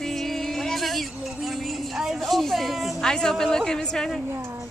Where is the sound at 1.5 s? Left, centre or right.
Centre.